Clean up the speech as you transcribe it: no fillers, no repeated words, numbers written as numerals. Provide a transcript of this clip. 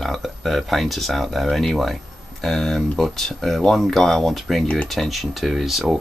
Painters out there anyway. But one guy I want to bring your attention to is